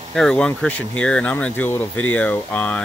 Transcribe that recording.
Hey everyone, Christian here, and I'm going to do a little video on